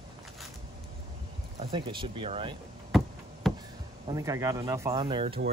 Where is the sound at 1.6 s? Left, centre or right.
Right.